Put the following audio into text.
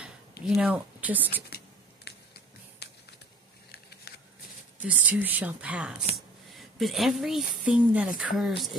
You know, just this too shall pass. But everything that occurs